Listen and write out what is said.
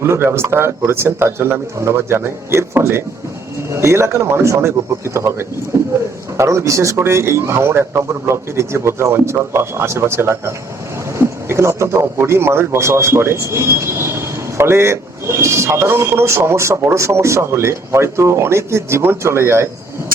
ব্যবস্থা করেছেন, তার জন্য আমি ধন্যবাদ জানাই। এর ফলে এই এলাকার মানুষ অনেক উপকৃত হবে। কারণ বিশেষ করে এই ভাঙড় ১ নম্বর ব্লকের এই যে বোদরা অঞ্চল বা আশেপাশে এলাকা, এখানে অত্যন্ত গরিব মানুষ বসবাস করে। ফলে সাধারণ কোনো সমস্যা, বড় সমস্যা হলে হয়তো অনেকের জীবন চলে যায়।